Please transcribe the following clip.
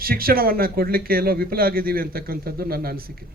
ಶಿಕ್ಷಣವನ್ನು ಕೊಡಲಿಕ್ಕೆ ಎಲ್ಲೋ ವಿಫಲ ಆಗಿದ್ದೀವಿ ಅಂತಕ್ಕಂಥದ್ದು ನನ್ನ ಅನಿಸಿಕೆ.